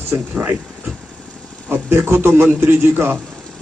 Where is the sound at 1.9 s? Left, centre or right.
Right.